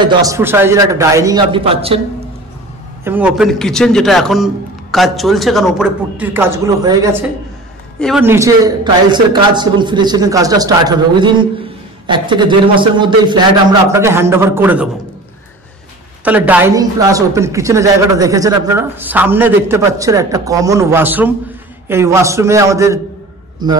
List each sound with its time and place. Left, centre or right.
0.0 s speech: centre
3.0 s a man's voice: centre
16.3 s speech: centre